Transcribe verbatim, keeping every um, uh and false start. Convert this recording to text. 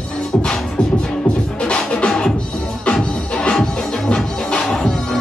(no speech)